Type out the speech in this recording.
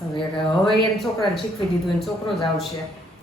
હવે એને છોકરાને શીખવી દીધું, એને છોકરો જ આવશે.